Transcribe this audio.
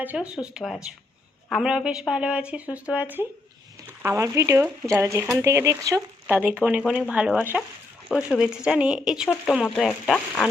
আছো, সুস্থ আছো। আমরাও বেশ ভালো আছি, সুস্থ আছি। আমার ভিডিও যারা যেখান থেকে দেখছো তাদেরকে অনেক অনেক ভালোবাসা ও শুভেচ্ছা জানিয়ে এই ছোট্ট মতো একটা।